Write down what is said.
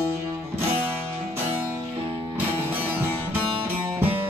(no speech)